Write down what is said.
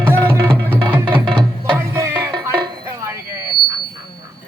தேவேந்திர பூபதி வாழ்க. வாழ்க, வாழ்க, வாழ்க.